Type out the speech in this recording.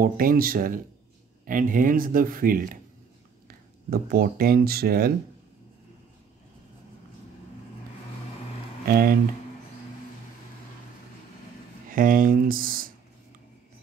Potential and hence the field, the potential and hence.